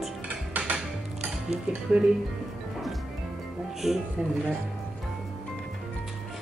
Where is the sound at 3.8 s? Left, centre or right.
Centre.